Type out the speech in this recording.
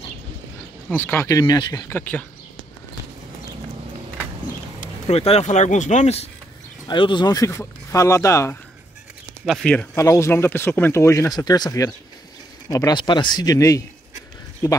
Uns carros que ele mexe, fica aqui, ó. Aproveitar e falar alguns nomes. Aí outros nomes fica falar da feira. Falar os nomes da pessoa que comentou hoje nessa terça-feira. Um abraço para Sidney do